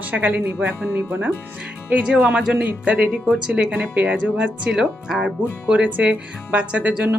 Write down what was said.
বর্ষাকালে নিব, এখন নিব না। এই যে ও আমার জন্য ইফতার রেডি করছিল, এখানে পেঁয়াজও ভাজছিল আর বুট করেছে বাচ্চাদের জন্য।